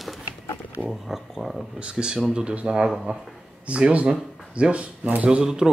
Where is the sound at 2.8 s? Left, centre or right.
Centre.